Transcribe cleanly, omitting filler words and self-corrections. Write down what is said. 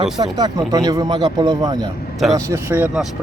Tak, no to nie wymaga polowania. Teraz jeszcze jedna sprawa.